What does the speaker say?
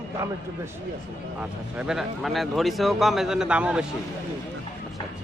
দাম একটু বেশি আছে। আচ্ছা আচ্ছা, এবার মানে ধরিছেও কম, এই জন্য দামও বেশি। আচ্ছা আচ্ছা।